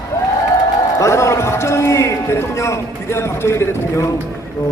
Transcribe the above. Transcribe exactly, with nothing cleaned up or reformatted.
마지막으로 박정희 대통령, 위대한 박정희 대통령. 어,